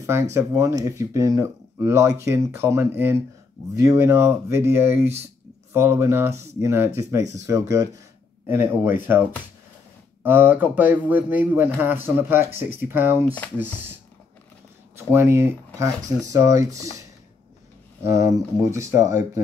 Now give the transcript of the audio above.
Thanks everyone if you've been liking, commenting, viewing our videos, following us. You know, it just makes us feel good and it always helps. I got Bovver with me. We went halves on the pack, £60. There's 20 packs inside. And we'll just start opening.